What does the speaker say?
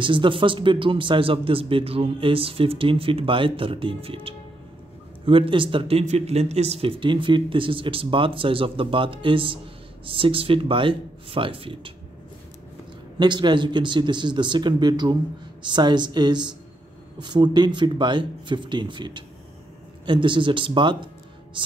This is the first bedroom. Size of this bedroom is 15 feet by 13 feet. Width is 13 feet, length is 15 feet. This is its bath. Size of the bath is 6 feet by 5 feet. Next guys, you can see this is the second bedroom. Size is 14 feet by 15 feet. And this is its bath.